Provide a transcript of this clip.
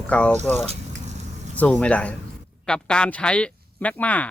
เก่าก็ สู้ไม่ได้ กับการใช้แมกมา